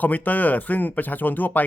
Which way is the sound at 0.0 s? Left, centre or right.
Left.